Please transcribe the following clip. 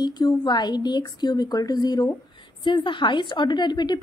Cube y dx cube equal to 0. Since the highest order derivative